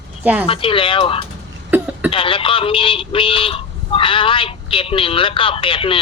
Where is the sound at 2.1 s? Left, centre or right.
Left.